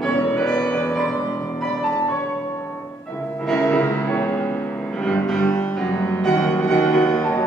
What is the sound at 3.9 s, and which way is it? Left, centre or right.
Music, left.